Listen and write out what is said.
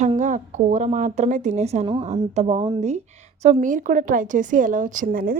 కూర మాత్రమే తినేసాను, అంత బాగుంది. సో మీరు కూడా ట్రై చేసి ఎలా వచ్చింది అనేది.